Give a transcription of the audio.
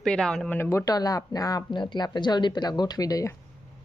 પહેરાવ ને મને બોટલ આપ ને આપ ને, એટલે આપણે જલ્દી પહેલાં ગોઠવી દઈએ.